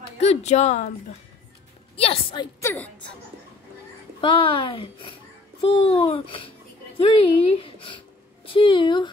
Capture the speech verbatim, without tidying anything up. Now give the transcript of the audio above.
Good job. Yes, I did it. Five, four, three, two.